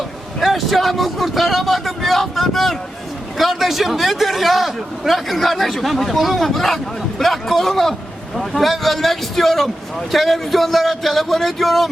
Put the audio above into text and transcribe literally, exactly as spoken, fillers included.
Eşyamı kurtaramadım bir haftadır. Kardeşim nedir ya? Bırakın kardeşim. Kolumu bırak. Bırak kolumu. Ben ölmek istiyorum. Televizyonlara telefon ediyorum.